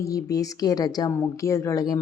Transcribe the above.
ಈ ಬೇಸಿಗೆ ರಜಾ ಮುಗಿಯೋದ್ರೊಳಗೆ.